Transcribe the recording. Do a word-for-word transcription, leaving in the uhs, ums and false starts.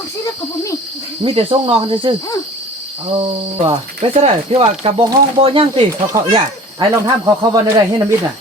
สิแล้วก็บ่มี มีแต่ส่งน้องกันซื่อๆเอาว่าไปซะได้ที่ว่ากับบ่ห้องบ่หยังติเขาเขาอย่าไอ้ลองถามเขาเขาว่าได้เฮ็ดน้ำอิดน่ะ。